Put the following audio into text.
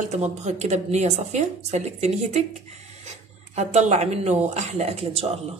مطبخك كده بنية صافية، سلكت نيتك، هتطلع منه أحلى اكل ان شاء الله.